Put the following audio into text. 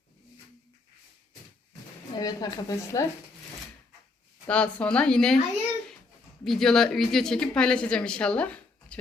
Evet arkadaşlar. Daha sonra yine video çekip paylaşacağım inşallah.